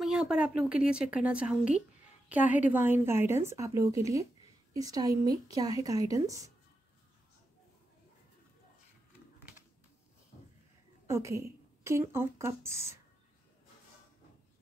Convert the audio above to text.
मैं यहाँ पर आप लोगों के लिए चेक करना चाहूँगी क्या है डिवाइन गाइडेंस आप लोगों के लिए इस टाइम में, क्या है guidance. Okay, king of cups.